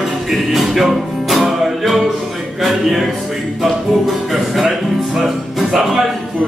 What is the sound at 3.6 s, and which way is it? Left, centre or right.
Music, centre.